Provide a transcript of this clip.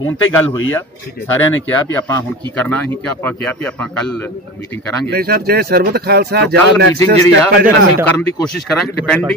فون تے ہی گل ہوئی آ، ساریاں نے کہیا وی آپاں ہن کی کرنا، اسیں کہیا آپاں کہیا وی آپاں کل میٹنگ کراں گے۔ نہیں سر، جے سربت خالصہ جاں کل میٹنگ جیہڑی آ اسیں کرن دی کوشش کراں گے، ڈیپینڈنگ۔